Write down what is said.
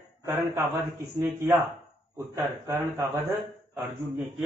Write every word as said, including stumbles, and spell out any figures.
कर्ण का वध किसने किया? उत्तर, कर्ण का वध अर्जुन ने किया।